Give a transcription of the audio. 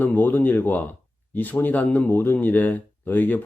모든 일과 네 손이 닿는 모든 일에 너에게.